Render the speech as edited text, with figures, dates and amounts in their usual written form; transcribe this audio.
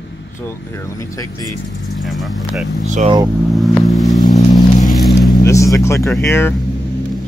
So here, let me take the camera. Okay, so this is a clicker here.